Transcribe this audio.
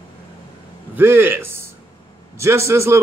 This, just this little